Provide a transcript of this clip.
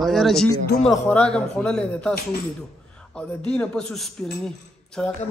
یاره چې دومره خوراک هم خوړلی دی، تاسو ولیدو، او د دې نه پس اوس پیرني صداقت.